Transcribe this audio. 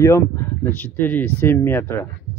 Объем на 4,7 метра.